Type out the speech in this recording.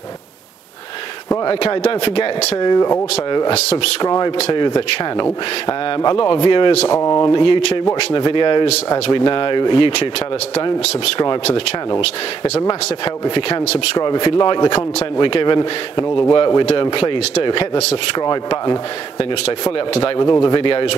Right, okay, don't forget to also subscribe to the channel. A lot of viewers on YouTube watching the videos, as we know, YouTube tell us don't subscribe to the channels. It's a massive help if you can subscribe. If you like the content we're given and all the work we're doing, please do hit the subscribe button, then you'll stay fully up to date with all the videos.